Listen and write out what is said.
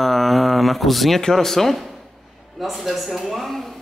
Na cozinha, que horas são? Nossa, deve ser uma.